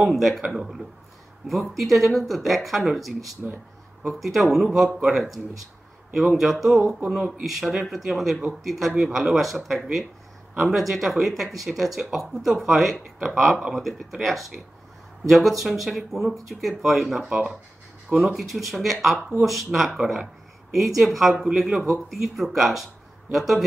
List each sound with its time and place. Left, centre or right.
0.0 s speech: centre
17.3 s speech: centre
18.1 s speech: centre